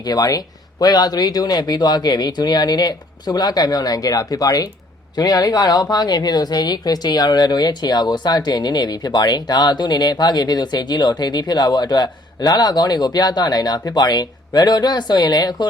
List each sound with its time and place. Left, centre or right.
0.0 s speech: left